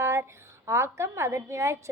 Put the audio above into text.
ஆக்கம் அதன்பினாய்ச்.